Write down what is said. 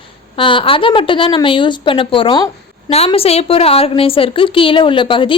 அதை மட்டும் தான் நம்ம யூஸ் பண்ண போகிறோம். நாம் செய்ய போகிற ஆர்கனைசருக்கு கீழே உள்ள பகுதி.